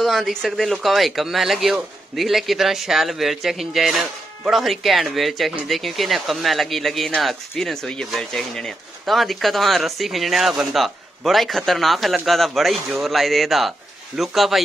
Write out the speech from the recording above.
तुहां दिक्खी सकदे लुक्का भाई कम्मै लग्गेओ, दिक्खी लै कितना शैल बेलचा खिंचा न, बड़ा हारी घैंट बेलचा खिंचदे, क्योंकि इ'नें कम्मै लग्गी लग्गी ना एक्सपीरियंस होई गेआ बेलचा खिंचने। तां दिक्खा तुहां रस्सी खिंचने आह्ला बंदा बड़ा ही खतरनाक लग्गा दा, बड़ा ही जोर लाई दे एह्दा लुक्का भाई।